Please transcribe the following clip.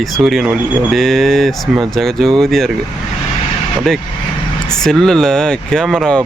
சூரியன் ஒளி அப்படியே சும்மா ஜெகஜோதியாக இருக்குது. அப்படியே செல்லில் கேமரா.